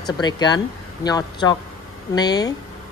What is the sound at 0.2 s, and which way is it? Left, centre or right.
Speech, centre.